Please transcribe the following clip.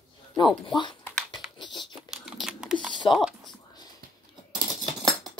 No, what? This sucks.